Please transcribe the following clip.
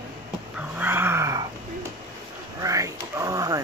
Hurrah! Right on.